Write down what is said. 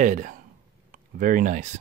Very nice.